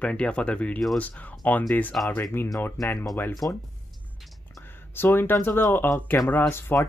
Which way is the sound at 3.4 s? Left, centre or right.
Left.